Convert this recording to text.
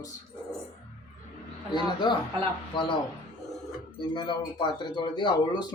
ಏನದು? ಪಲಾವ್. ಪಲಾವ್. ಇನ್ಮೇಲೆ ಅವಳು ಪಾತ್ರೆ ತೊಳೆದು ಅವಳು.